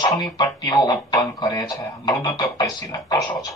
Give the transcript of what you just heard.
કોષોની પટ્ટીઓ ઉત્પન્ન કરે છે. મૃદુતક પેશીના કોષો છે.